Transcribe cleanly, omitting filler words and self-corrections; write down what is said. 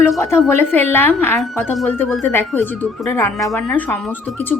কথা বলে ফেললাম। আর কথা বলতে বলতে দেখো এই যে দুপুরে রান্না বান্নার সমস্ত কিছু।